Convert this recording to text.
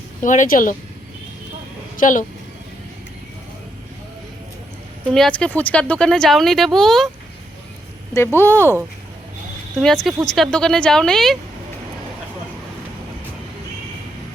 ঘরে চলো, চলো। তুমি আজকে ফুচকার দোকানে যাওনি দেবু? দেবু, তুমি আজকে ফুচকার দোকানে যাওনি?